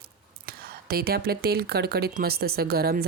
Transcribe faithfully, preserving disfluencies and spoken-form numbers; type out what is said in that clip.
तर इथे आपलं तेल कडकडीत मस्त असं गरम.